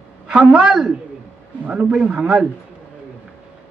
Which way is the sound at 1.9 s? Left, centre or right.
Centre.